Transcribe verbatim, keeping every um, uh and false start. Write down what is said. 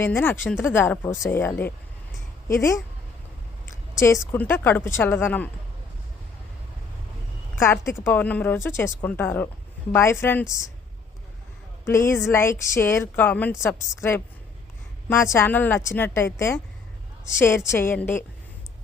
అయిపోయిందని అక్షింతలు దారపోసేయాలి. ఇది చేసుకుంటే కడుపు చల్లదనం. కార్తీక పౌర్ణమి రోజు చేసుకుంటారు. Bye friends, please like, share, comment, subscribe. మా ఛానల్ నచ్చినట్టయితే షేర్ చేయండి.